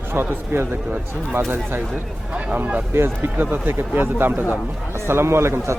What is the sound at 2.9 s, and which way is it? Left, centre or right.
Speech, right.